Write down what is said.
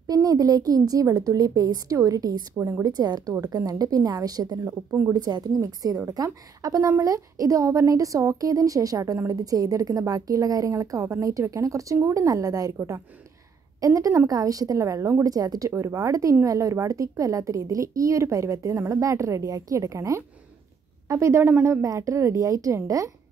പിന്നെ ഇതിലേക്ക് ഇഞ്ചി വെളുത്തുള്ളി പേസ്റ്റ് 1 ടീസ്പൂണും കൂടി ചേർത്ത് കൊടുക്കുന്നുണ്ട്. പിന്നെ ആവശ്യത്തിനുള്ള ഉപ്പും കൂടി ചേർത്ത് മിക്സ് ചെയ്ത് കൊടുക്കാം. അപ്പോൾ നമ്മൾ ഇത് ഓവർനൈറ്റ് സോക്ക് ചെയ്തതിന് ശേഷം കേട്ടോ നമ്മളിത് ചെയ്തെടുക്കുന്ന. ബാക്കിയുള്ള കാര്യങ്ങളൊക്കെ ഓവർനൈറ്റ് വെക്കുകയാണെങ്കിൽ കുറച്ചും കൂടി നല്ലതായിരിക്കും കേട്ടോ. എന്നിട്ട് നമുക്ക് ആവശ്യത്തിനുള്ള വെള്ളവും കൂടി ചേർത്തിട്ട് ഒരുപാട് തിന്നുമല്ല ഒരുപാട് തിക്കും അല്ലാത്ത രീതിയിൽ ഈ ഒരു പരുവത്തിൽ നമ്മൾ ബാറ്റർ റെഡിയാക്കി എടുക്കണേ. അപ്പോൾ ഇതവിടെ നമ്മുടെ ബാറ്റർ റെഡിയായിട്ടുണ്ട്.